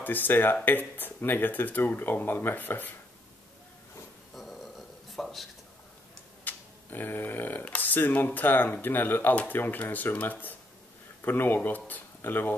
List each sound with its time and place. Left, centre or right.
0.0 s speech: left
4.4 s a sound: centre
6.4 s speech: left